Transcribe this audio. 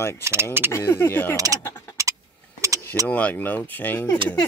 Like changes, y'all. She don't like no changes.